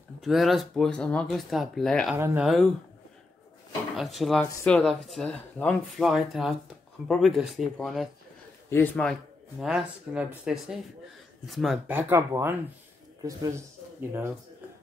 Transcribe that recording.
To be honest, boys, I'm not gonna stay up late. I don't know. Actually, like, still, like, it's a long flight and I'm probably gonna sleep on it. Here's my mask, to stay safe. It's my backup one. Christmas.